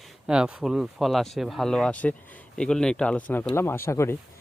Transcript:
ফুল ফল আসে, ভালো আসে, এগুলো নিয়ে একটু আলোচনা করলাম। আশা করি।